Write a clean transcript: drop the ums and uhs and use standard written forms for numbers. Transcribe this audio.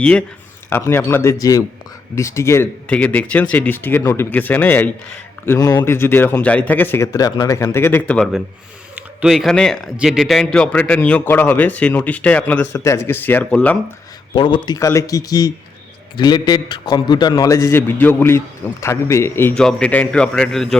গিয়ে আপনি আপনাদের যে ডিস্ট্রিক্টের থেকে দেখছেন, সেই ডিস্ট্রিক্টের নোটিফিকেশানে এই নোটিশ যদি এরকম জারি থাকে, সেক্ষেত্রে আপনারা এখান থেকে দেখতে পারবেন। তো এখানে যে data entry operator নিয়োগ করা হবে, সেই নোটিশটাই আপনাদের সাথে আজকে শেয়ার করলাম। পরবর্তীকালে কি কি রিলেটেড কম্পিউটার নলেজে যে ভিডিওগুলি থাকবে এই job data entry অপারেটরের জন্য।